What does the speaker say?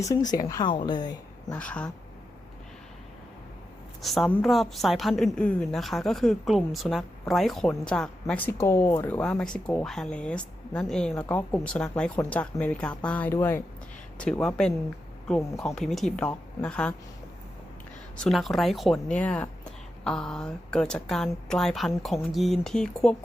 ซึ่งเสียงเห่าเลยนะคะ สำหรับสายพันธุ์อื่นๆนะคะ ก็คือกลุ่มสุนัขไร้ขนจากเม็กซิโก หรือว่าเม็กซิโก hairless นั่นเอง แล้วก็กลุ่มสุนัขไร้ขนจากอเมริกาใต้ด้วย ถือว่าเป็นกลุ่มของ Primitive Dog นะคะ สุนัขไร้ขนเนี่ย เกิดจากการกลายพันธุ์ของยีนที่ควบ